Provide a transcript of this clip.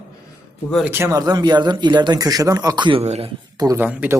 Bu böyle kenardan bir yerden, ileriden köşeden akıyor böyle. Buradan. Bir de.